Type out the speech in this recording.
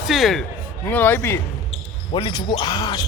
스틸 용현 YB 멀리 주고.